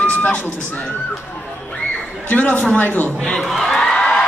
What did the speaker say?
Special to say. Give it up for Michael. Hey.